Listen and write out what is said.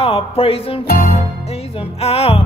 I'll praise him, praise him, I'll.